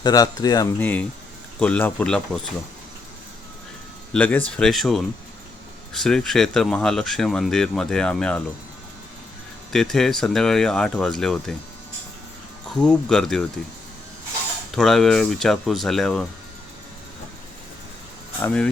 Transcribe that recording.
रात्री आम्ही कोल्हापूरला पोचलो. लगेच फ्रेश होऊन श्री क्षेत्र महालक्ष्मी मंदिरमध्ये आम्ही आलो. तेथे संध्याकाळी 8 वाजले होते. खूप गर्दी होती. थोडा वेळ विचारपूस झाल्यावर आम्ही.